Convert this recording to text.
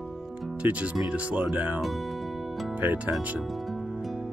Teaches me to slow down, pay attention.